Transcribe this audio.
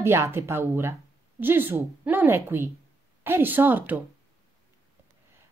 Abbiate paura, Gesù non è qui, è risorto.